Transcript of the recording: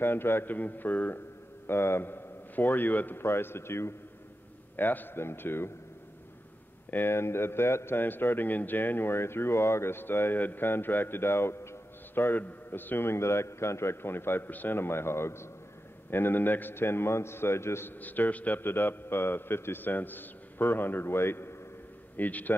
Contract them for you at the price that you asked them to. And at that time, starting in January through August, I had contracted out, started assuming that I could contract 25% of my hogs. And in the next 10 months, I just stair-stepped it up 50 cents per hundredweight each time.